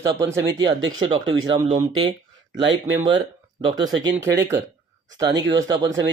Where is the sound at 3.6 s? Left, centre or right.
Centre.